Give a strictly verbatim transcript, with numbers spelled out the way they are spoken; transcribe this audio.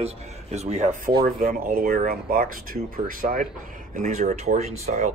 Is we have four of them all the way around the box, two per side, and these are a torsion style.